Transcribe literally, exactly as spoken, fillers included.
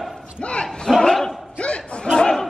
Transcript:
Nine, ten.